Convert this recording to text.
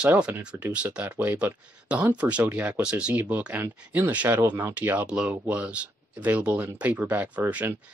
I often introduce it that way, but The Hunt for Zodiac was his ebook, and In the Shadow of Mount Diablo was available in paperback version.